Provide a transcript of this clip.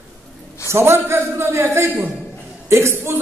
সবার কাজগুলো আমি একাই করব। এক্সপোজ।